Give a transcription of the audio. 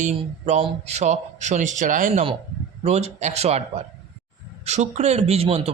প্রম স শনিশ্চরায় নম, রোজ 108 বার। শুক্রের বীজ মন্ত্র।